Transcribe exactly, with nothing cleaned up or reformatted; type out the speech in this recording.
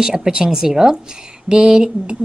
Approaching zero, they.